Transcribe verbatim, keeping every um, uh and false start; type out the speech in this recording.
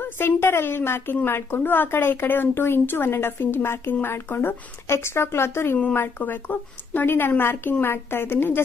Centre ಅಲ್ಲಿ marking ಮಾಡಿಕೊಂಡು ಆ ಕಡೆ ಈ ಕಡೆ ಒಂದು two inch one and half inch marking ಮಾಡಿಕೊಂಡು extra cloth remove ಮಾಡ್ಕೋಬೇಕು. ನೋಡಿ, ನಾನು ಮಾರ್ಕಿಂಗ್ ಮಾಡ್ತಾ ಇದ್ದೀನಿ.